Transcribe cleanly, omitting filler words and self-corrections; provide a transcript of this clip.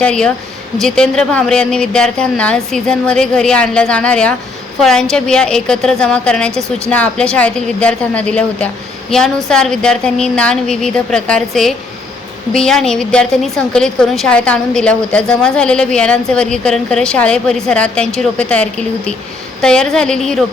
प्राचार्य जितेंद्र भामरे यांनी विद्यार्थ्यांना सीझनमध्ये घरी आणल्या जाणाऱ्या फळांच्या बिया एकत्र जमा करण्याच्या सूचना आपल्या शाळेतील विद्यार्थ्यांना दिल्या होत्या. यानुसार विद्यार्थ्यांनी विविध प्रकारचे बियाणे विद्यार्थ्यांनी संकलित करून शाळेत आणून दिल्या होत्या. जमा झालेल्या बियाणांचे वर्गीकरण करत शालेय परिसरात त्यांची रोपे तयार केली होती. तयार झालेली ही रोपे.